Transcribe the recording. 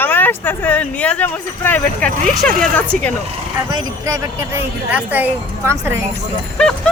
আমার আসতেছে নিয়ে যাবো প্রাইভেট কার, রিক্সা দিয়ে যাচ্ছি কেন? আর ভাই, প্রাইভেট কারে রাস্তায় পাংচার হয়ে গেছে।